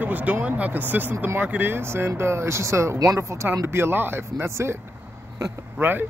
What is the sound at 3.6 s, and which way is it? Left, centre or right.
Speech, right.